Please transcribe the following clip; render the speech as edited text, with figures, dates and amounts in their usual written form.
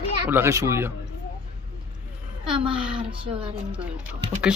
ولا غير شوية؟ ما عارف شو غادي نقول لكم. ما كاينش.